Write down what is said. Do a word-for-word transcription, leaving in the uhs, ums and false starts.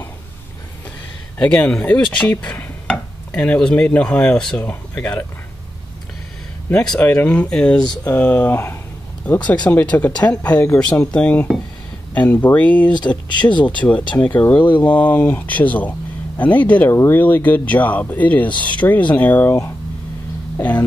Again, it was cheap, and it was made in Ohio, so I got it. Next item is, uh, it looks like somebody took a tent peg or something and brazed a chisel to it to make a really long chisel. And they did a really good job. It is straight as an arrow, and